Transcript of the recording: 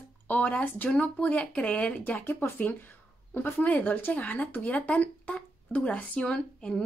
Horas. Yo no podía creer ya que por fin un perfume de Dolce Gabbana tuviera tanta duración en